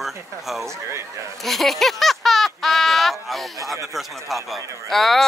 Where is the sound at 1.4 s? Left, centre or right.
Centre.